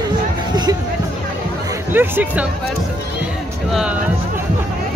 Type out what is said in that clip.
Люсік там перший. Клас.